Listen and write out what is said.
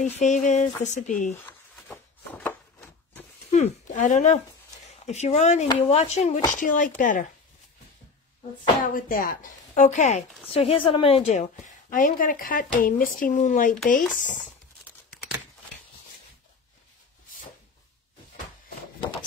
Favors, this would be, I don't know. If you're on and you're watching, which do you like better? Let's start with that. Okay, so here's what I'm going to do. I am going to cut a Misty Moonlight base.